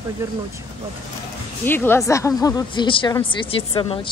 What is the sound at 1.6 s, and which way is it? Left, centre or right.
Speech, centre.